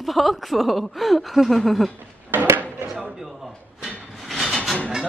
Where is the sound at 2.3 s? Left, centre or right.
Right.